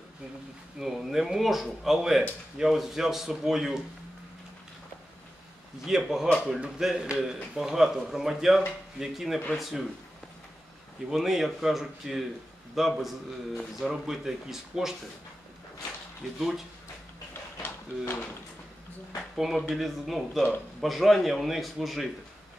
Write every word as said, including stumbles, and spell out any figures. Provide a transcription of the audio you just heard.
Ну, не можу, але я ось взяв з собою. Є багато людей, е, багато громадян, які не працюють. І вони, як кажуть, е, даби з- е, заробити якісь кошти, йдуть е, по мобіліз... ну, да, бажання у них служити.